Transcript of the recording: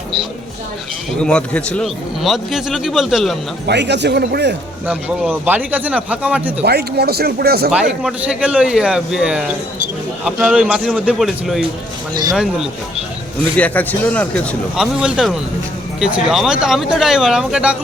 ওকে মদ খেয়েছিল? মদ খেয়েছিল কি বলতে পারলাম না। বাইক আছে ওখানে পড়ে? না, বাড়ির কাছে না, ফাঁকা মাঠে তো। বাইক মোটরসাইকেল পড়ে আছে? বাইক মোটরসাইকেল ওই আপনার ওই মাঠের মধ্যে পড়েছিল, ওই মানে নয়নজলিতে। উনি কি একা ছিল না আর কেউ ছিল? আমি বলতে পারবো না কে ছিল। আমি তো ড্রাইভার, আমাকে ডাকলো।